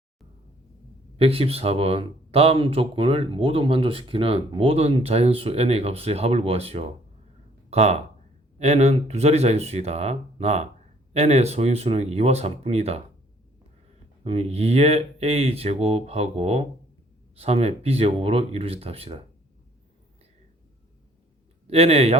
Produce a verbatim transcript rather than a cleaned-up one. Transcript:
백십사 번 다음 조건을 모두 만족시키는 모든 자연수 n의 값의 합을 구하시오. 가, n은 두 자리 자연수이다. 나, n의 소인수는 이와 삼뿐이다. 그럼 이의 a제곱하고 삼의 b제곱으로 이루어졌다 합시다. n의